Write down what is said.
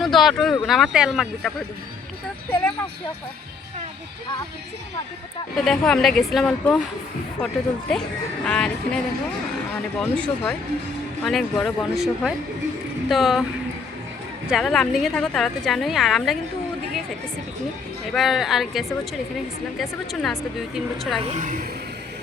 দোয়াটাই হইব না, আমার তেল মাখবি তারপরে দেবো। তো দেখো আমরা গেছিলাম অল্প ফটো তুলতে, আর এখানে দেখো মানে বনোৎসব হয়, অনেক বড় বনোৎসব হয়। তো যারা লামডিঙে থাকো তারা তো জানোই। আর আমরা কিন্তু ওদিকে খাইতেছি পিকনিক এবার। আর গেছে বছর এখানে গেছিলাম, গেছে বছর না, আজকে 2-3 বছর আগে।